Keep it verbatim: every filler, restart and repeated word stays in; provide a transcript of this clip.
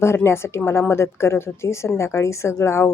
भरण्यासाठी मला मदत करत होती. संध्याकाळी सगळं आव.